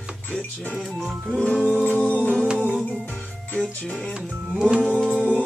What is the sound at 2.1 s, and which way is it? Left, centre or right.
Music, left.